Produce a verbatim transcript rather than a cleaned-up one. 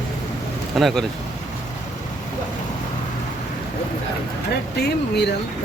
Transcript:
అన్నా కొంచెం. అరే టీం మీరంతా.